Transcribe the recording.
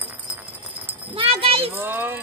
Mga guys.